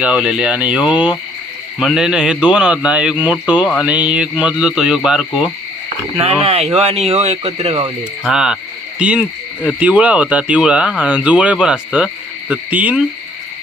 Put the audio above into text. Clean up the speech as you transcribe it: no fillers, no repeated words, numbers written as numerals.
गावलेले. आणि ह्यो मंडळीनं हे दोन होत ना, एक मोठो आणि एक मधलो तो एक बारको. नाही नाही, ह्यो आणि ह्यो एकत्र गावले. हा, तीन तिवळा होता, तिवळा आणि जुवळे पण असतं. तर तीन.